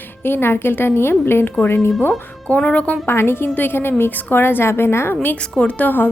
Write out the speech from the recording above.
এই নারকেলটা নিয়ে ব্লেন্ড করে নিব। কোনো রকম পানি কিন্তু এখানে মিক্স করা যাবে না, মিক্স করতে হবে।